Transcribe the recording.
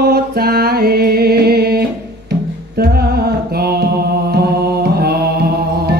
Bocahe teko.